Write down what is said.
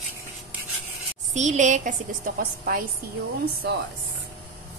Sili, kasi gusto ko spicy yung sauce.